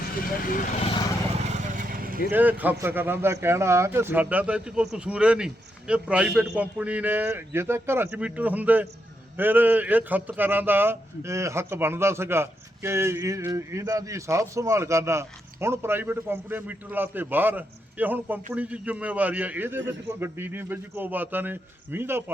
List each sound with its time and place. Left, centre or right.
0.4 s speech: left
1.5 s vehicle: right
2.3 s speech: centre